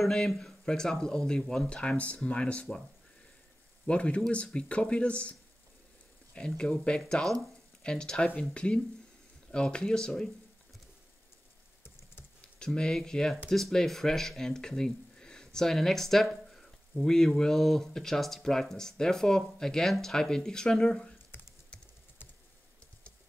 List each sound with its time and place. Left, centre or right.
0.0 s speech: centre
3.8 s speech: centre
11.8 s typing: left
12.5 s speech: centre
21.3 s typing: left